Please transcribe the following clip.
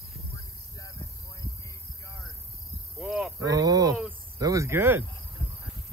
47.8 yards. Whoa, pretty close. That was good.